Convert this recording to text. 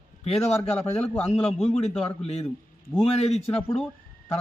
పేద వర్గాల ప్రజలకు అంగుళం భూమి కూడా ఇంతవరకు లేదు. భూమి అనేది ఇచ్చినప్పుడు.